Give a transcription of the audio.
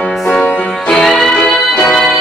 To you.